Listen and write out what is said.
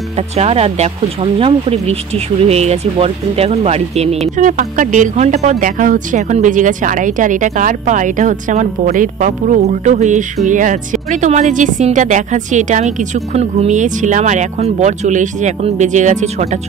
4, আর দেখো ঝমঝম করে বৃষ্টি শুরু হয়ে গেছে। বর কিন্তু এখন বাড়িতে নেই। সঙ্গে পাক্কা 1.5 ঘন্টা পর দেখা হচ্ছে। এখন বেজে গেছে 2:30। আর এটা কার পা? এটা হচ্ছে আমার বরের পা, পুরো উল্টো হয়ে শুয়ে আছে। পরে তোমাদের যে সিনটা দেখাচ্ছি, এটা আমি কিছুক্ষণ ঘুমিয়েছিলাম, আর এখন বর চলে এসেছে। এখন বেজে গেছে 6টা।